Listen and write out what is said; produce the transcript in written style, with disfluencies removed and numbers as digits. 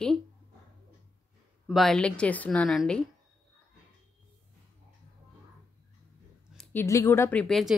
Boiled egg చేస్తున్నానండి. ఇడ్లీ కూడా prepare.